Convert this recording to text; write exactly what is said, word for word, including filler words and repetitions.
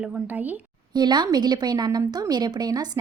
ఉంటాయి. ఇలా మిగిలిపోయిన అన్నంతో మీరు ఎప్పుడైనా.